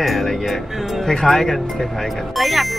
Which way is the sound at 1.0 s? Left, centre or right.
Centre.